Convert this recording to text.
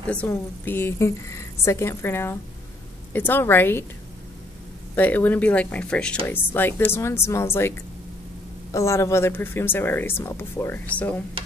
This one would be second for now. It's alright, but it wouldn't be like my first choice. Like, this one smells like a lot of other perfumes I've already smelled before. So.